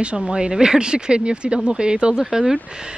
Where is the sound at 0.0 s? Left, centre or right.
Right.